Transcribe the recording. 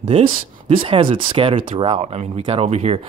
This has it scattered throughout. I mean, we got over here